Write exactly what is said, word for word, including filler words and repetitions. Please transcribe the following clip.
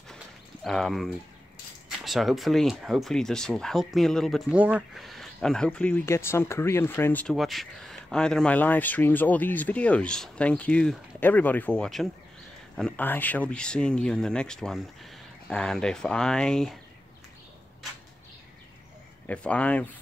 Um, so hopefully, hopefully this will help me a little bit more, and hopefully we get some Korean friends to watch either my live streams or these videos. Thank you everybody for watching, and I shall be seeing you in the next one. And if I, if I've